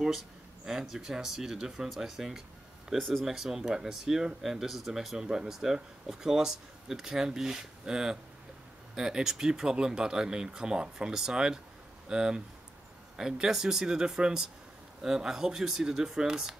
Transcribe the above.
And you can see the difference, I think. This is maximum brightness here, and this is the maximum brightness there. Of course, it can be a HP problem, but I mean, come on, from the side. I guess you see the difference. I hope you see the difference.